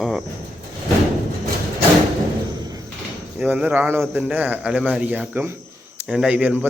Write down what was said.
இது வந்து இராணுவத்தின் அலுமாரியாக்கும். ஏண்டா இவ.